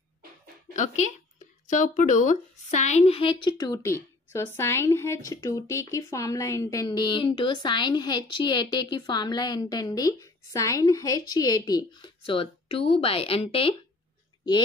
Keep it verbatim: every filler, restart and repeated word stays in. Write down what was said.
Okay, so ఇప్పుడు sine h two t. So sine h two టీకి formula ఏంటండి? Into sine H ఏటీకి formula ఏంటండి? Sine H A T. So two by అంటే ఏ.